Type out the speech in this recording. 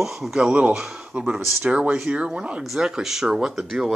We've got a little bit of a stairway here. We're not exactly sure what the deal